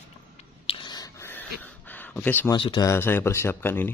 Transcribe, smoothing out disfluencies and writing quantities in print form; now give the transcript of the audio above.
Oke, semua sudah saya persiapkan ini.